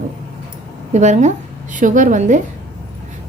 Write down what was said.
இது பாருங்கள், சுகர் வந்து.